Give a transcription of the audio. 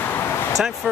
Time for